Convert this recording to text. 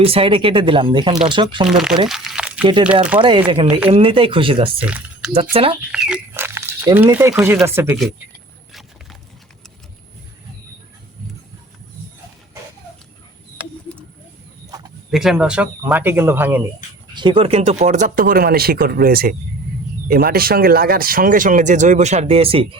দুই সাইডে কেটে দিলাম। দেখেন দর্শক, সুন্দর করে কেটে দেওয়ার পরে এই দেখেন এমনিতেই খসে যাচ্ছে, যাচ্ছে না, এমনিতেই খসে যাচ্ছে প্যাকেট। দেখলেন দর্শক, মাটি কিন্তু ভাঙেনি, শিকড় কিন্তু পর্যাপ্ত পরিমাণে শিকড় রয়েছে। এই মাটির সঙ্গে লাগার সঙ্গে সঙ্গে যে জৈব সার দিয়েছি।